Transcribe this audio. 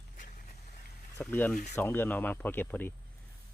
สักเดือน2 เดือนออกมาพอเก็บพอดี